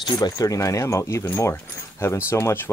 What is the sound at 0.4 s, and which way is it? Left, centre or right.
Speech, left.